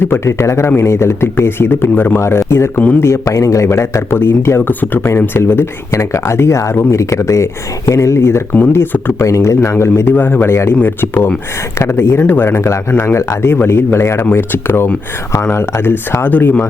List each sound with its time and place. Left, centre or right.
0.0 s speech: left
3.2 s speech: left
9.1 s speech: left